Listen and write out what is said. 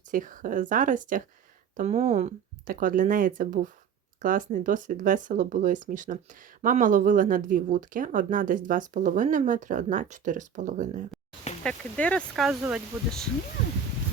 В цих заростях. Тому тако для неї це був класний досвід, весело було і смішно. Мама ловила на дві вудки, одна десь 2,5 метри, одна 4,5. Так, де розказувати будеш?